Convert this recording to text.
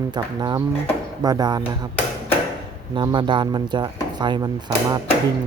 กับน้ำบาดาลนะครับ น้ำบาดาลมันจะไฟมันสามารถวิ่ง